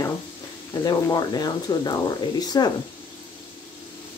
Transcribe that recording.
And they were marked down to $1.87.